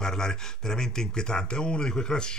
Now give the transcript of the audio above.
Parlare, veramente inquietante. È uno di quei classici.